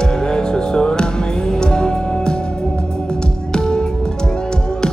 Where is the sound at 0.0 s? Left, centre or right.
Centre.